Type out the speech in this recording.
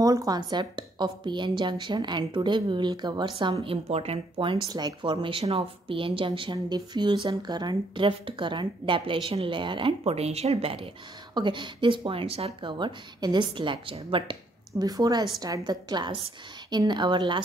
Whole concept of PN junction, and today we will cover some important points like formation of PN junction, diffusion current, drift current, depletion layer and potential barrier. Okay, these points are covered in this lecture. But before I start the class, in our last